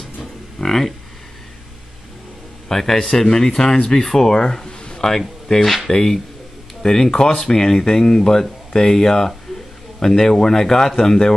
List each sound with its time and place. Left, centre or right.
0.6 s a man's voice: centre
2.7 s a man's voice: centre
4.9 s a sound: centre
5.9 s a man's voice: centre